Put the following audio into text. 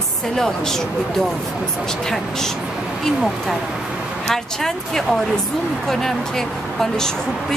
سلاحش رو به داو گذاشت، تنش. این محترم، هرچند که آرزو می‌کنم که حالش خوب.